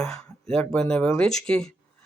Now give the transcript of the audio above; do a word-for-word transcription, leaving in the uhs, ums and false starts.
Якби невеличкий.